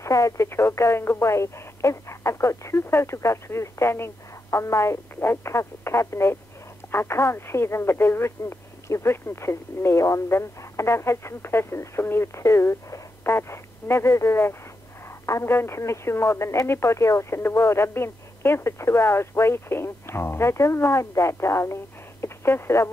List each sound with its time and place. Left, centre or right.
0.0 s speech: left
0.5 s speech: left
15.2 s speech: left
15.5 s speech: left
22.2 s a sound: left